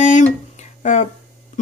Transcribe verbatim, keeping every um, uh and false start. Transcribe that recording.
Uh,